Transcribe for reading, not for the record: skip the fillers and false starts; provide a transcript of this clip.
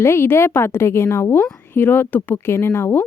ಇದೇ ಪಾತ್ರೆಗೆ ನಾವು ಇರೋ ತುಪ್ಪಕ್ಕೇ ನಾವು.